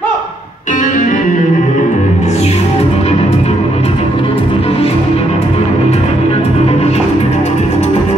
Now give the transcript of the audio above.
(no speech)